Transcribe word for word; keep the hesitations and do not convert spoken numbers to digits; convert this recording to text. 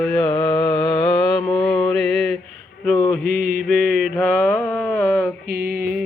দয়া মোরে রহিবে ঢাকি।